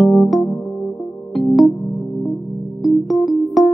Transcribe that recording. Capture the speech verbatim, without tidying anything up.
(no speech)